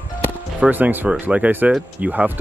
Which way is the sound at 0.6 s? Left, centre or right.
Right.